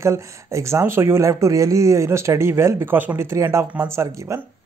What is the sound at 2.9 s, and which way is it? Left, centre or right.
Speech, right.